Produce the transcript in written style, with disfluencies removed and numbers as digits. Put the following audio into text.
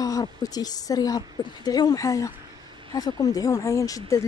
ربي تيسر يا ربي. دعيو معايا عافاكم، دعيو معايا نشد هاد.